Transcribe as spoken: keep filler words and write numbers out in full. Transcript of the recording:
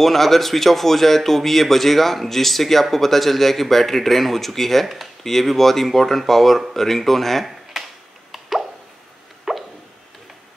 Phone अगर switch off हो जाए तो भी ये बजेगा, जिससे कि आपको पता चल जाए कि बैटरी ड्रेन हो चुकी है। तो ये भी बहुत important power ringtone है।